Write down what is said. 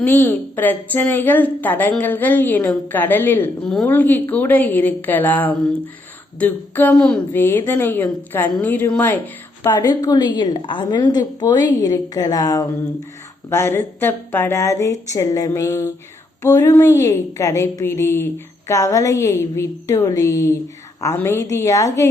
நீ பிரச்சனைகள் தடங்கல்கள் எனும் கடலில் மூழ்கி கூட இருக்கலாம். துக்கமும் வேதனையும் கண்ணீருமாய் படுகுழியில் அமிழ்ந்து போய் இருக்கலாம். வருத்தப்படாதே செல்லமே, பொறுமையை கடைபிடி, கவலையை விட்டொழி, அமைதியாக.